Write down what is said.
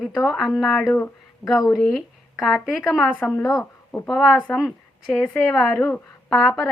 అన్నాడు. గౌరీ! కార్తీకమాసంలో ఉపవాసం చేసేవారు పాప.